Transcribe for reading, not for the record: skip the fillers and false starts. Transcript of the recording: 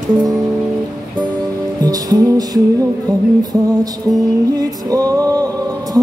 你总是有办法轻易做到。